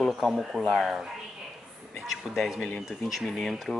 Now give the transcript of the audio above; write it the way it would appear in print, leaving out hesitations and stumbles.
Colocar um ocular tipo 10mm, 20mm.